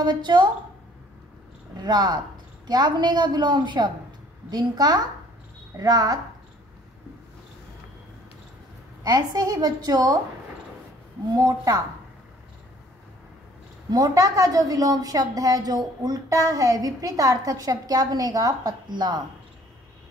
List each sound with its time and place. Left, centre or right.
0.0 s a woman's voice: right
1.8 s a woman's voice: right
4.5 s a woman's voice: right
9.0 s a woman's voice: right
11.3 s a woman's voice: right
13.8 s a woman's voice: right